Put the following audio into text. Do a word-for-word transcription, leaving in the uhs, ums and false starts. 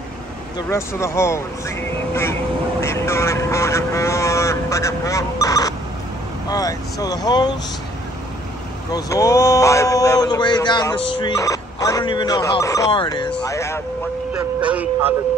The rest of the hose. All right, so the hose goes all the way down the street. I don't even know how far it is. I have one six eight on the.